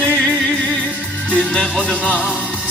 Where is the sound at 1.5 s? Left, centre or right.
Left.